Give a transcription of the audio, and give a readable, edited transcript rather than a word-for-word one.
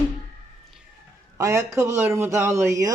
Ayakkabılarımı da alayım.